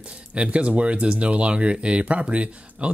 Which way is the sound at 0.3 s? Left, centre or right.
Right.